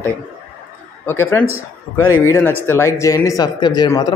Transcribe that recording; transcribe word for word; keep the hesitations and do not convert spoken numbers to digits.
Okay friends, ఒకవేళ ఈ video నచ్చితే లైక్ చేయండి, సబ్స్క్రైబ్ చేయడం మాత్రం.